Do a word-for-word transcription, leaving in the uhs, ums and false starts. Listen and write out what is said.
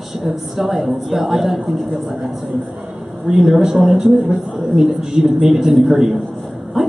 Of styles, but I don't think it feels like that at all. Were you nervous going into it? With, I mean, did you even, maybe it didn't occur to you. I